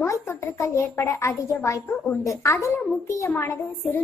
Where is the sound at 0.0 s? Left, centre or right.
Left.